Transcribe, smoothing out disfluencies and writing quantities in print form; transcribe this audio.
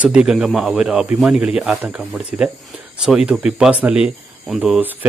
ಸುದ್ದಿ ಗಂಗಮ್ಮ ಅವರ ಅಭಿಮಾನಿಗಳಿಗೆ ಆತಂಕ ಮೂಡಿಸಿದೆ. ಸೊ ಇದು ಬಿಗ್ ಬಾಸ್ನಲ್ಲಿ ಒಂದು.